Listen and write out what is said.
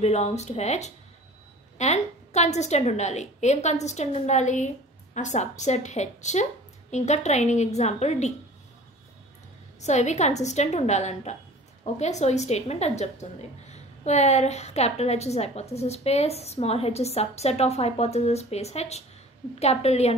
Belongs to H and consistent ఉండాలి. ఏం consistent ఉండాలి? ఆ సబ్సెట్ హెచ్ ఇంకా training example D. So ఇవి కన్సిస్టెంట్ ఉండాలంట. ఓకే, సో ఈ స్టేట్మెంట్ అది చెప్తుంది. Where capital H is hypothesis space, small h is subset of hypothesis space H, capital D.